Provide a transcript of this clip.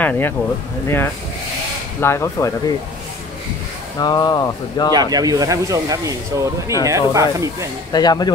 เนี่ยโหเนี่ย ลายเขาสวยนะพี่ นอสุดยอด อยากไปอยู่กับท่านผู้ชมครับนี่โชว์ด้วยนี่เห็นไหมดูปากขมิบด้วย แต่อย่ามาอยู่